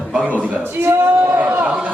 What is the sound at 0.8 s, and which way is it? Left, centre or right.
Speech, right.